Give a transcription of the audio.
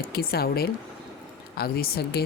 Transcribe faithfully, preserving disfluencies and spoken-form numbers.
नक्कीच आवडेल. अगदी सगळे.